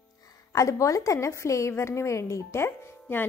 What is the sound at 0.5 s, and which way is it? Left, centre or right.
A woman's voice, left.